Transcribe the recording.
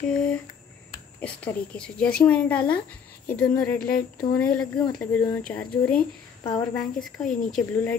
इस तरीके से। जैसे ही मैंने डाला ये दोनों रेड लाइट होने लग गए, मतलब ये दोनों चार्ज हो रहे हैं। पावर बैंक इसका, ये नीचे ब्लू लाइट।